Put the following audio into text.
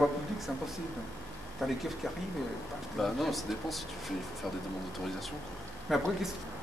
Voie publique, c'est impossible. T'as les keufs qui arrivent et Bah non, ça dépend si tu fais, il faut faire des demandes d'autorisation, quoi. Mais après, qu'est-ce